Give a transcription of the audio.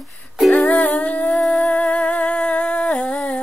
Love.